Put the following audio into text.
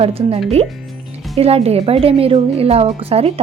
పడుతుందండి. ఇలా day by day మీరు ఇలా ఒకసారి.